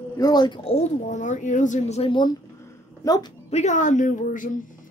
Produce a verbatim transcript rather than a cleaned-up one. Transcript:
You're like old one, aren't you using the same one? Nope, we got a new version.